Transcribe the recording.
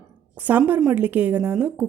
ಸಾಂಬಾರು ಮಾಡಲಿಕ್ಕೆ ಈಗ ನಾನು.